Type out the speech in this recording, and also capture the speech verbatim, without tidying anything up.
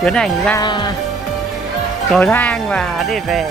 Tiến hành ra cầu thang và đi về.